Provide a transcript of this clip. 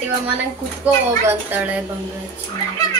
ಇವಮ್ಮ ನಂಗೆ ಕುತ್ಕೋ ಹೋಗಂತಾಳೆ ಬಂಗಾರ.